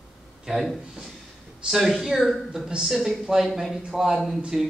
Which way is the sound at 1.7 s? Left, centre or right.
Centre.